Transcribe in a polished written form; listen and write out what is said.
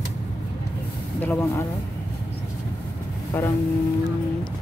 2 araw. Parang.